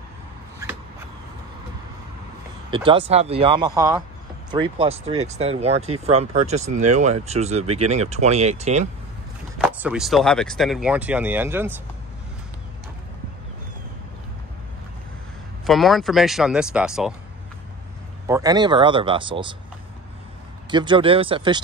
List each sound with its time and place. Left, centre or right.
2.7 s speech: centre
9.6 s speech: centre
15.6 s speech: centre
18.2 s speech: centre
20.7 s speech: centre